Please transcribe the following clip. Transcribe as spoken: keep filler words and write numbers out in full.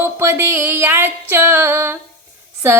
द्रौपदेयाश्च.